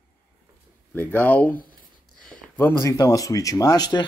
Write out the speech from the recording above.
Legal. Vamos então à suíte master.